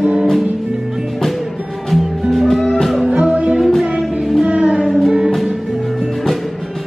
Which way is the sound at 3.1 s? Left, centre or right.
Right.